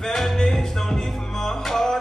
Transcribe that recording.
Vanish, don't leave my heart.